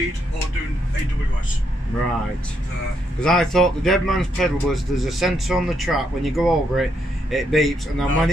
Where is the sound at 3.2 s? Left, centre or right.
Centre.